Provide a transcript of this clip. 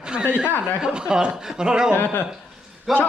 มารยาทหน่อยครับ ขอโทษครับผม ก็